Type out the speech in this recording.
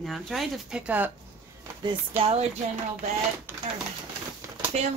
Now I'm trying to pick up this Dollar General bag, or Family.